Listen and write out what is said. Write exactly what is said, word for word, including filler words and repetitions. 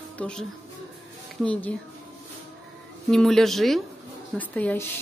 Тоже книги. Не муляжи, настоящие.